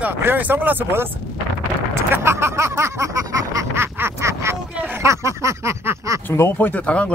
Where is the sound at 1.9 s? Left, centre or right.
Right.